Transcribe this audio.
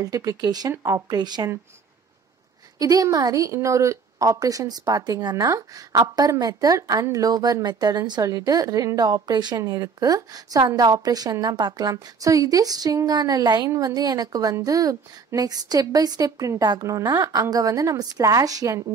Multiplication operation. இதே மாதிரி இன்னொரு ஆப்ரேஷன்ஸ் பார்த்தீங்கன்னா அப்பர் method and lower மெத்தடுன்னு சொல்லிட்டு ரெண்டு ஆப்ரேஷன் இருக்குது. ஸோ அந்த ஆப்ரேஷன் தான் பார்க்கலாம். ஸோ இதே ஸ்ட்ரிங்கான லைன் வந்து எனக்கு வந்து next step by step print ஆகணும்னா அங்கே வந்து நம்ம ஸ்லாஷ் என்.